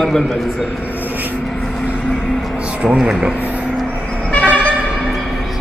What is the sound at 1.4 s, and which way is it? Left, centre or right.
Vehicle, centre.